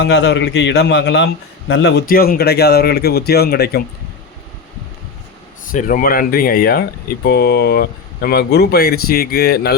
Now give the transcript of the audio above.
வாங்காதவர்களுக்கு இடம் வாங்கலாம். நல்ல உத்தியோகம் கிடைக்காதவர்களுக்கு உத்தியோகம் கிடைக்கும். சரி, ரொம்ப நன்றிங்க ஐயா. இப்போது நம்ம குரு பயிற்சிக்கு நல்ல.